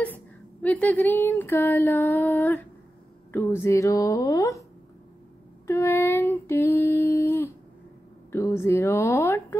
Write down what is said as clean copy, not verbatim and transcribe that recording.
With a green color. 2 0 20, 2 0.